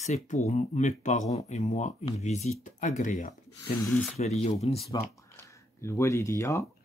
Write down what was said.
C'est pour mes parents et moi une visite agréable. كان بالنسبة ليا وبالنسبة لوالديا.